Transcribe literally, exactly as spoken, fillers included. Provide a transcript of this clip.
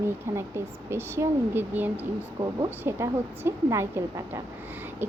এখানে একটা special ingredient use করব, সেটা হচ্ছে নারকেল বাটা।